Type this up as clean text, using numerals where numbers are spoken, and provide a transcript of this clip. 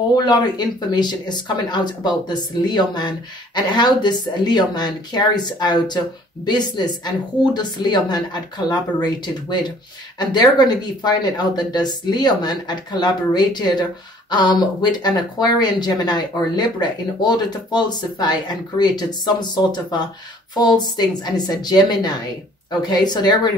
Whole lot of information is coming out about this Leo man and how this Leo man carries out business and who this Leo man had collaborated with. And they're going to be finding out that this Leo man had collaborated with an Aquarian, Gemini, or Libra in order to falsify and created some sort of a false things. And it's a Gemini. Okay, so they're going to